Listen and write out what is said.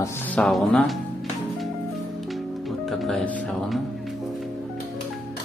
Сауна. Вот такая сауна.